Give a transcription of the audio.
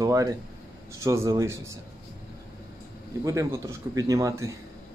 Товарі, що залишився. І будемо потрошку піднімати.